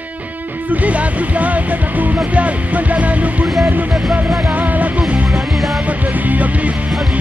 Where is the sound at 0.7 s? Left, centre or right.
Right.